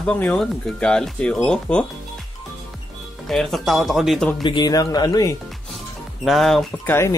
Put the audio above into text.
Bang yun, gagalit eh. Oh, oh. Kaya natatakot ako dito magbigay ng ano eh, ng pagkain eh.